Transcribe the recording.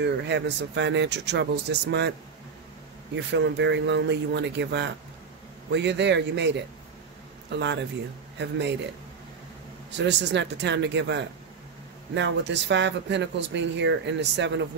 You're having some financial troubles this month. You're feeling very lonely. You want to give up. Well, you're there. You made it. A lot of you have made it. So this is not the time to give up. Now, with this Five of Pentacles being here and the Seven of